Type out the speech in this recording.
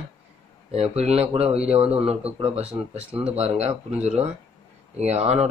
புரியலனா கூட வீடியோ வந்து இன்னொருக்க கூட ஃபஸ்ட்லேருந்து பாருங்கள், புரிஞ்சிடும். நீங்கள் ஆனோட.